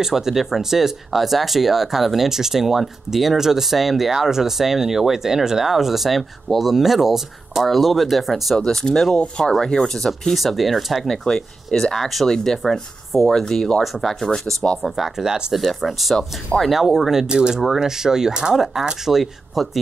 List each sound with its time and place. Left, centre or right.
0.0 s speech: centre
8.5 s speech: centre
10.3 s speech: centre
11.2 s speech: centre
14.8 s speech: centre
15.6 s speech: centre
17.3 s speech: centre
17.6 s speech: centre
17.8 s speech: centre